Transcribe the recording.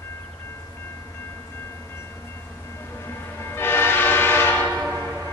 (no speech)